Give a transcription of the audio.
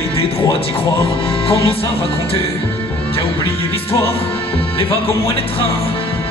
Des droits d'y croire qu'on nous a raconté, qui a oublié l'histoire, les wagons et les trains.